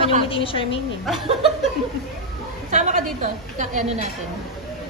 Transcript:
Yung ngiti ni Charmaine eh. Sama ka dito. Ano natin.